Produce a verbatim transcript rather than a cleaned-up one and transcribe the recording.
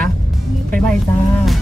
บ๊ายบายจ้า